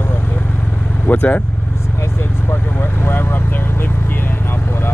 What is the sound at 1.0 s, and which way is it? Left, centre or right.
Speech, left.